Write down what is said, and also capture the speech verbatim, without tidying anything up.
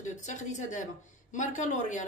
حتى خديتها دابا، ماركة لوريال.